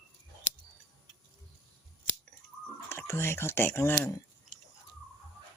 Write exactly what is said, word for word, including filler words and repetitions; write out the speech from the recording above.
ตัดเพื่อให้เขาแตกข้างล่าง